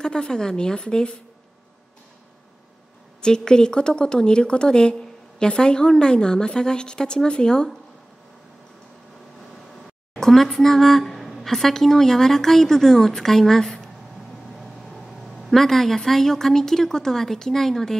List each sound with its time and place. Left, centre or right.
0.0 s a woman's voice: centre
3.2 s a woman's voice: centre
10.1 s a woman's voice: centre
15.3 s a woman's voice: centre